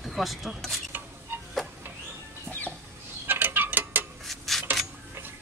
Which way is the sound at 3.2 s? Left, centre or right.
Right.